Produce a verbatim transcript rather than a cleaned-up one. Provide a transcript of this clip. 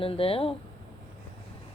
있는데요.